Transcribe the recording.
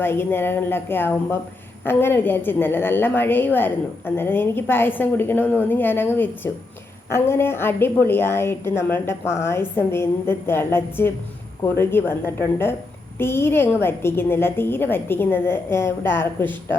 വൈകുന്നേരങ്ങളിലൊക്കെ ആകുമ്പം അങ്ങനെ വിചാരിച്ചിരുന്നല്ല. നല്ല മഴയുമായിരുന്നു. അന്നേരം എനിക്ക് പായസം കുടിക്കണമെന്ന് തോന്നി ഞാനങ്ങ് വെച്ചു. അങ്ങനെ അടിപൊളിയായിട്ട് നമ്മളുടെ പായസം വെന്ത് തിളച്ച് കുറുകി വന്നിട്ടുണ്ട്. തീരെ അങ്ങ് വറ്റിക്കുന്നില്ല. തീരെ വറ്റിക്കുന്നത് ഇവിടെ ആർക്കും ഇഷ്ടമല്ല.